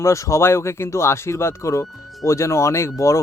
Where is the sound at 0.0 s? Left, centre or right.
Left.